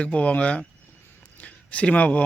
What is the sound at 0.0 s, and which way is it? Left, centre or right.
Speech, left.